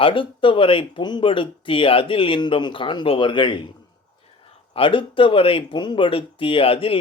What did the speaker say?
அடுத்தவரை புண்படுத்தி அதில் இன்பம் காண்பவர்கள், அடுத்தவரை புண்படுத்தி அதில்.